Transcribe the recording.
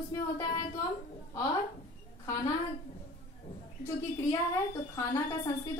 में होता है त्वम, और खाना जो कि क्रिया है तो खाना का संस्कृत।